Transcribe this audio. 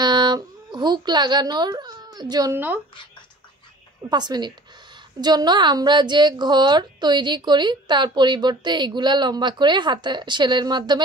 Hook লাগানোর জন্য 5 minute জন্য আমরা যে ঘর তৈরি করি তার পরিবর্তে এইগুলা লম্বা করে হাতে সেলাইয়ের মাধ্যমে।